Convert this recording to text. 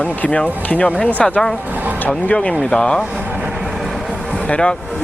기념 행사장 전경입니다. 대략